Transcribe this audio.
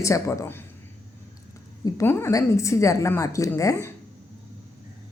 வச்சா போதும். இப்போ அதை மிக்சி ஜாரில் மாற்றிடுங்க.